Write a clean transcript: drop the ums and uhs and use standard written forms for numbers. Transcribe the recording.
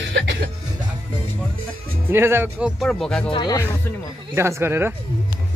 यिनीहरू चाहिँ अब पर भोकाएको हो डान्स गरेर।